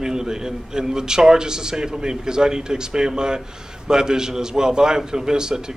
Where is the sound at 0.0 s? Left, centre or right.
Centre.